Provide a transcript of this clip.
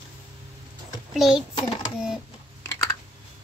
Plates இருக்குது.